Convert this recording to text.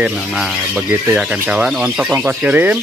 Nah, begitu ya kan kawan. Untuk ongkos kirim.